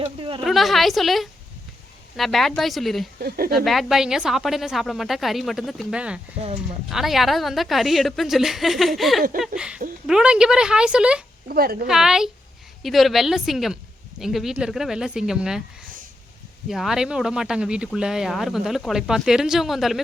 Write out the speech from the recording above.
Bruno hi சொல்லு. நான் bad boy சொல்லிடு. நான் பேட் பாய்ங்க, சாப்பாடு என்ன சாப்பிட மாட்டேன், கறி மட்டும்தான் திம்பேன். ஆனால் யாராவது வந்தால் கறி எடுப்பேன்னு சொல்லு. ப்ரூனோ இங்கே பாரு, ஹாய் சொல்லு. ஹாய். இது ஒரு வெள்ளை சிங்கம், எங்கள் வீட்டில் இருக்கிற வெள்ளை சிங்கம்ங்க. யாரையுமே விட மாட்டாங்க வீட்டுக்குள்ளே. யார் வந்தாலும் குலைப்பான், தெரிஞ்சவங்க வந்தாலுமே.